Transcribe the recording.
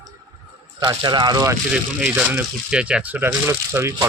তাছাড়া আরও আছে দেখুন, এই ধরনের কুর্তি আছে 100 টাকা, এগুলো সবই।